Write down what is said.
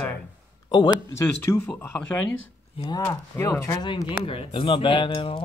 Oh, what? So there's two shinies? Yeah. Yo, Charizard and Gengar. That's not bad at all.